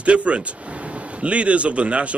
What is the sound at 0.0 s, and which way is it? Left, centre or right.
Speech, right.